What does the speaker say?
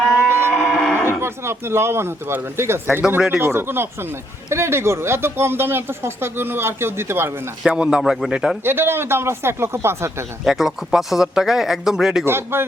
100% আপনি লাভবান হতে পারবেন, ঠিক আছে? একদম ready গরু। কোনো অপশন নাই, রেডি গরু। এত কম দামে এত সস্তা গরু আর কেউ দিতে পারবে না। কেমন দাম রাখবেন এটার? এটার আমি দাম রাখছি 1,05,000 টাকা। 1,05,000 টাকায় একদম রেডি গরু। একবারে।